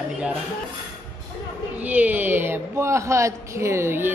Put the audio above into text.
जा रहा हूँ। ये बहुत ये।